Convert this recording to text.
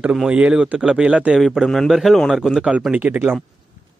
மற்றும் 7 கொத்து கலப்பையெல்லாம் தேவைப்படும் நண்பர்கள் ஓனருக்கு வந்து கால் பண்ணி கேட்டுக்கலாம்.